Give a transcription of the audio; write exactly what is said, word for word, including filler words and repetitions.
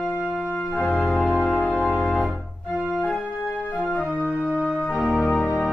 (no speech)